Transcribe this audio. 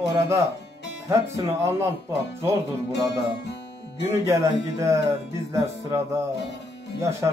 Orada, hepsini anlatmak zordur burada. Günü gelen gider, bizler sırada. Yaşar.